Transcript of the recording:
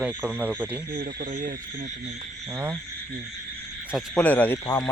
ఇక్కడ ఉన్నది ఒకటి. ఈడొక రొయ్య చచ్చిపోయినట్టున్నది. చచ్చిపోలేదు అది.